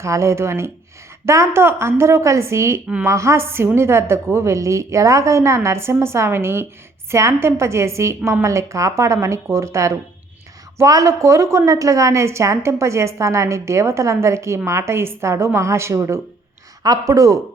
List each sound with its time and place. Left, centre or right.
0.0 s a woman's voice: right
16.8 s speech: right